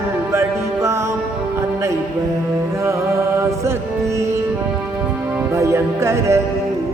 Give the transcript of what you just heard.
வடிவாம் அன்னை பராசக்தி பயங்கர.